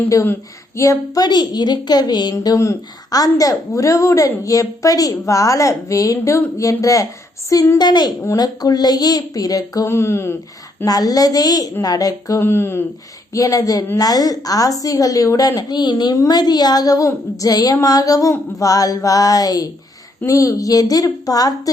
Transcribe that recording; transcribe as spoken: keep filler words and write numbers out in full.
வேண்டும், எப்படி இருக்க வேண்டும், அந்த உறவுடன் எப்படி வாழ வேண்டும் என்ற சிந்தனை உனக்குள்ளேயே பிறக்கும். நல்லதே நடக்கும். எனது நல் ஆசிகளுடன் நீ நிம்மதியாகவும் ஜெயமாகவும் வாழ்வாய். நீ எதிர்பார்த்து.